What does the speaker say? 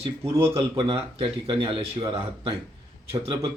पूर्वकल्पना त्या ठिकाणी आल्याशिवाय राहत नाही. छत्रपती.